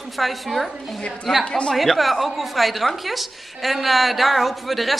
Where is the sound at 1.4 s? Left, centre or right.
Left.